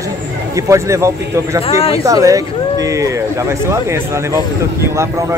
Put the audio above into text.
Que pode levar o Pitoco. Eu já fiquei muito alegre, porque já vai ser uma benção, né? Levar o Pitoquinho lá para o